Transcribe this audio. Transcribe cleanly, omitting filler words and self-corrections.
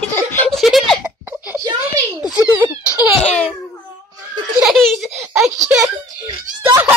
Show me. She's a kid. She's a kid. Stop.